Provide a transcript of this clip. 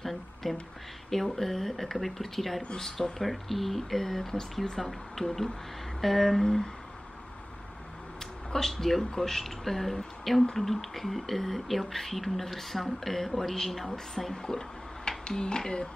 Tempo, eu acabei por tirar o stopper e consegui usá-lo todo. Gosto dele, gosto. É um produto que eu prefiro na versão original sem cor. E